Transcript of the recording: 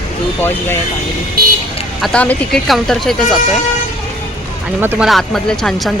तू पहुंच गए फायनली. आता आम्ही तिकीट काउंटरच्या इथे जातोय आणि मग तुम्हाला आतमधले छान छान.